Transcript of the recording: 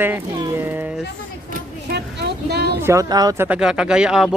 Yes. Shout out daw. Shout out sa taga Cagaya.